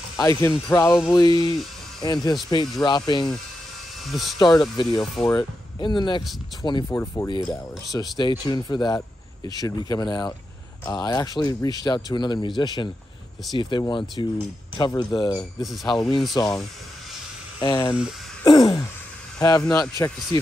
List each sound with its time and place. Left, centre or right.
0.2 s speech: centre
0.9 s speech: centre
1.2 s speech: centre
4.0 s speech: centre
4.4 s speech: centre
15.6 s speech: centre
17.6 s speech: centre
18.4 s a sound: centre
19.4 s speech: centre